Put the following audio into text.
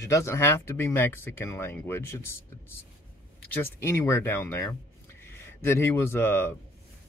It doesn't have to be Mexican language. It's just anywhere down there. That he was a